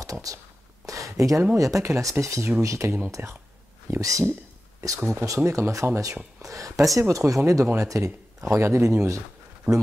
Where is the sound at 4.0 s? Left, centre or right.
Right.